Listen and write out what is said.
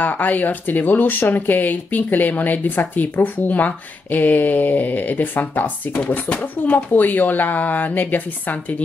iHeart Revolution, che è il Pink Lemonade, infatti profuma ed è fantastico questo profumo. Poi ho la nebbia fissante di